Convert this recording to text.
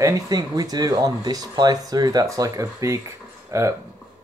Anything we do on this playthrough that's like a big